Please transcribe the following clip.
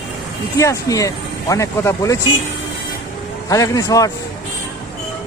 ইতিহাস নিয়ে অনেক কথা বলেছি। হাইলাকান্দি শহর।